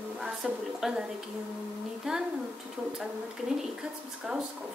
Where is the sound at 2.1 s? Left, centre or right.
Centre.